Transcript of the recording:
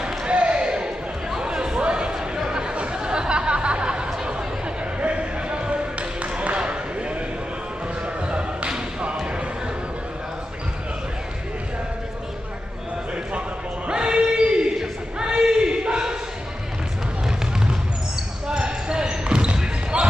Ready! Ready!